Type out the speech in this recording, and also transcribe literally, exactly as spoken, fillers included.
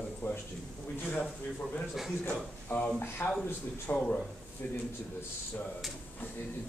Question. We do have three or four minutes, so please go. Um, how does the Torah fit into this, uh, in,